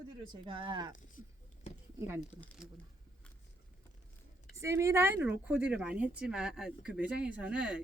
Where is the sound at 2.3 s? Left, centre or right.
Centre.